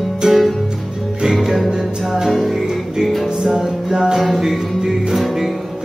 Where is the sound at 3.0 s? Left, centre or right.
Centre.